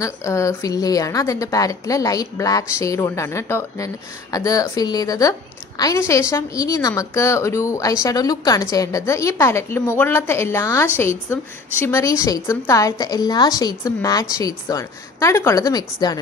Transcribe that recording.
Fill ചെയ്യുകയാണ്. അതെന്റെ പാലറ്റിലെ light black shade കൊണ്ടാണ് കേട്ടോ ഞാൻ അത് ഫില്ല് ചെയ്തത്. അതിനുശേഷം ഇനി നമുക്ക് ഒരു I shadow ലുക്കാണ് ചെയ്യേണ്ടത്. ഈ പാലറ്റിൽ മുകളിലത്തെ എല്ലാ ഷെയ്ഡ്സും ഷിമറി ഷെയ്ഡ്സും താഴത്തെ എല്ലാ ഷെയ്ഡ്സും മാറ്റ് ഷെയ്ഡ്സും ആണ്. നടുക്കുള്ളത് മിക്സ്ഡ് ആണ്.